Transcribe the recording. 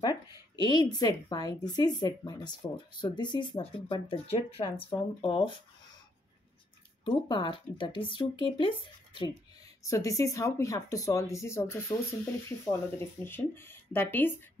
But 8z by this is z minus 4. So this is nothing but the z transform of 2 power, that is 2k plus 3. So this is how we have to solve. This is also so simple if you follow the definition. That is,